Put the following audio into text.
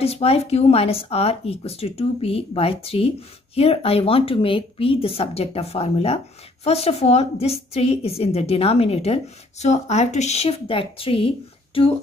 Is 5q minus r equals to 2p by 3. Here I want to make p the subject of formula. First of all, this 3 is in the denominator, so I have to shift that 3 to